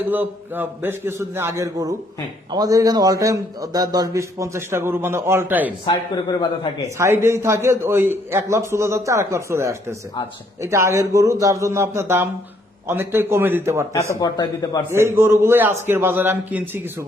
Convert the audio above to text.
এগুলো বেশ কিছুদিন আগের গরু। হ্যাঁ। আমাদের এখানে অল টাইম 10, 20, 50টা গরু মানে all time side করে করে বাঁধা থাকে, সাইডেই থাকে। ওই এক লট চলে যাচ্ছে আর এক লট চলে আসতেছে। আচ্ছা, এটা আগের গরু, যার জন্য আপনার দাম অনেকটাই কমে দিতে পারতেছে, এত পর্তায় দিতে পারছে। এই গরুগুলোই আজকের বাজারে আমি কিনছি কিছু।